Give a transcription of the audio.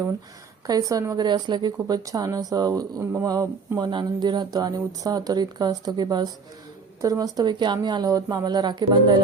येऊन. काही सण वगैरे असला की खूपच छान असं मन आनंदी राहतं आणि उत्साह तर इतका असतो की बस. तर मस्तपैकी आम्ही आलो आहोत मामाला राखी बांधायला.